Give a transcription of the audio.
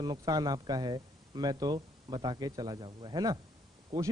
नुकसान आपका है, मैं तो बता के चला जाऊंगा, है ना। कोशिश।